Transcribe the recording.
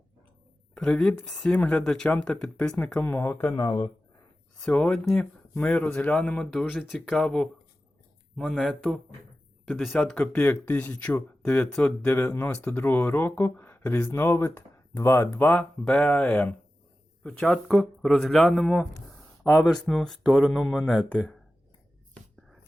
Привіт всім глядачам та підписникам мого каналу. Сьогодні ми розглянемо дуже цікаву монету 50 копійок 1992 року, різновид 2.2 БАМ. Спочатку розглянемо аверсну сторону монети.